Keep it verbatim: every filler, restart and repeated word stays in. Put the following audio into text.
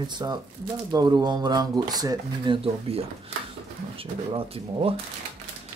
Da, dobro, u ovom rangu se ni ne dobija. Znači, da vratimo ovo.